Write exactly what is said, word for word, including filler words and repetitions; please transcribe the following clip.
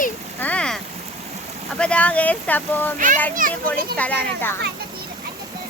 ആ, അപ്പൊ ഇതാ ഗേസ്, അപ്പോ നല്ല അടിപൊളി സ്ഥലമാണ് കേട്ടാ.